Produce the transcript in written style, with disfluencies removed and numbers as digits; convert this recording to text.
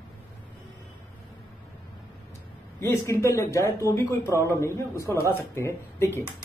ये स्किन पे लग जाए तो भी कोई प्रॉब्लम नहीं है, उसको लगा सकते हैं। देखिए।